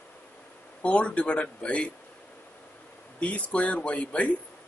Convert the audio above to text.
Whole divided by d square y by.